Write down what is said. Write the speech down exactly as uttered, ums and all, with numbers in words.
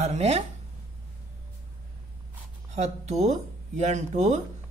ಉದಾಹರಣೆ ಹತ್ತು, ಎಂಟು.